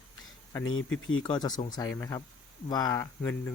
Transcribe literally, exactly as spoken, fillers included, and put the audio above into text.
อันนี้พี่ๆก็จะสงสัยไหมครับว่าเงิน